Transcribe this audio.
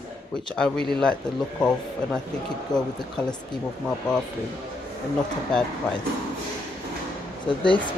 which I really like the look of, and I think it'd go with the colour scheme of my bathroom, and not a bad price. So this